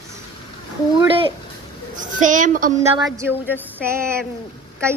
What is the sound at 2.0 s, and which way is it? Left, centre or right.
Speech, right.